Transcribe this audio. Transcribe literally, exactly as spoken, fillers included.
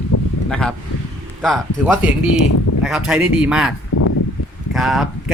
นะครับ ก็ถือว่าเสียงดีนะครับ ใช้ได้ดีมาก ครับ